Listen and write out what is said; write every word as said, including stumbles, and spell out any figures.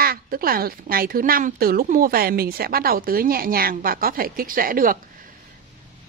Tức là ngày thứ năm từ lúc mua về mình sẽ bắt đầu tưới nhẹ nhàng và có thể kích rễ được.